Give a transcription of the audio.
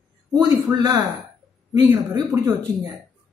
ஊதி ஃபுல்லாக வீங்கின பிறகு பிடிச்சி வச்சுங்க.